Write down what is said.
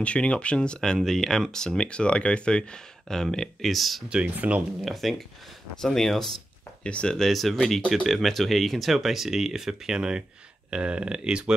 Tuning options and the amps and mixer that I go through, it is doing phenomenally, I think. Something else is that there's a really good bit of metal here. You can tell basically if a piano is well